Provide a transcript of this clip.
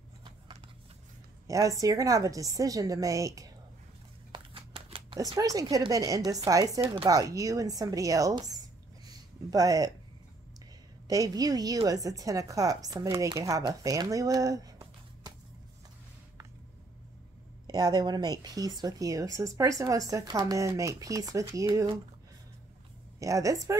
Yeah, so you're going to have a decision to make. This person could have been indecisive about you and somebody else, but they view you as a Ten of Cups, somebody they could have a family with. Yeah, they want to make peace with you. So this person wants to come in, make peace with you. Yeah, this person.